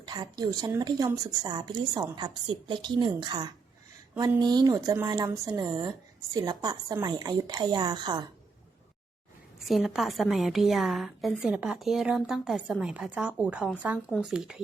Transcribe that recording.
ทัศน์อยู่ชั้นมัธยมศึกษาปีที่2/10เลขที่1ค่ะ วันนี้หนูจะมานำเสนอศิลปะสมัยอยุธยาค่ะ ศิลปะสมัยอยุธยา เป็นศิลปะที่เริ่มตั้งแต่สมัยพระเจ้าอู่ทองสร้างกรุงศรีอยุธ